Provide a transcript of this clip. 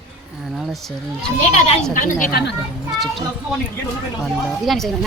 அதனால் சரின்னு சொல்லி சத்யநாராயண பூஜை முடிச்சுட்டு வந்தோம். பிரியாணி செய்யணும்.